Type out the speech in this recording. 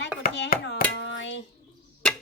ไลค์กดแชร์ให้หน่อย